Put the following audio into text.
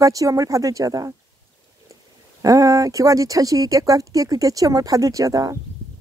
치유함을 받을지어다. 기관지 천식이 깨끗게 치유함을 받을지어다.